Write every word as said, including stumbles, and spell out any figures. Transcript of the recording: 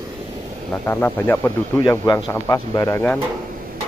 Nah, karena banyak penduduk yang buang sampah sembarangan.